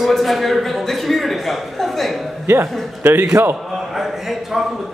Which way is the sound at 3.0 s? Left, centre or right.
Right.